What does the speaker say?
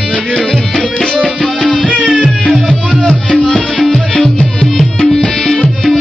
Me quiero.